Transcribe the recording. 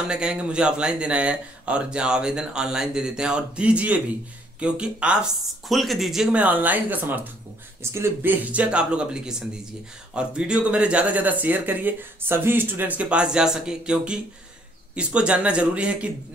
सामने कहेंगे मुझे ऑफलाइन देना है और आवेदन ऑनलाइन दे देते हैं, और दीजिए भी, क्योंकि आप खुल के दीजिए कि मैं ऑनलाइन का समर्थक हूँ। इसके लिए बेहिचक आप लोग एप्लीकेशन दीजिए और वीडियो को मेरे ज्यादा से ज्यादा शेयर करिए, सभी स्टूडेंट्स के पास जा सके, क्योंकि इसको जानना जरूरी है कि।